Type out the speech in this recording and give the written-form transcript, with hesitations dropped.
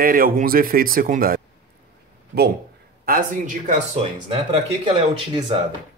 Alguns efeitos secundários. Bom, as indicações, né? Para que que ela é utilizada?